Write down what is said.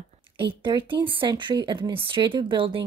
a 13th century administrative building.